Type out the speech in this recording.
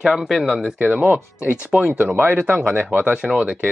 キャンペーンなんですけれども、1ポイントのマイル単価ね、私の方で計